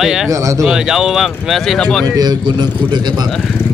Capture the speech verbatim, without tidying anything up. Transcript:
Baik eh. Juga lah tu. Oh, jauh bang. Terima kasih support. Cuma dia guna kuda kepang.